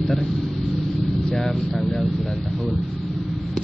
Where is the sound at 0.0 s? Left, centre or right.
Centre.